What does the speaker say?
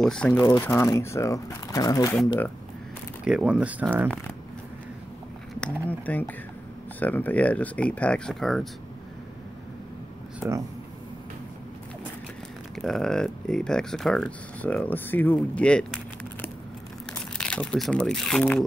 A single Ohtani, so kind of hoping to get one this time. I don't think 7, but yeah, just 8 packs of cards. So got 8 packs of cards. So let's see who we get. Hopefully somebody cool.